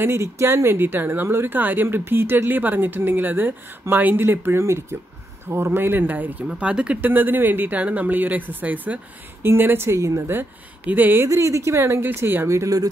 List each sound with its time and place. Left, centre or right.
0.0 s speech: right; by 9.0 s centre
9.4 s speech: right
10.9 s speech: right
11.2 s speech: right